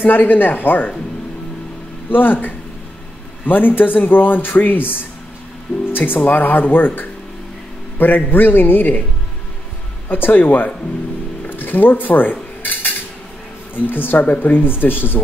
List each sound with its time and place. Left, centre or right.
0.0 s a man's voice: left
2.0 s a man's voice: left
10.0 s a man's voice: left
11.4 s cutlery: left
13.7 s a man's voice: left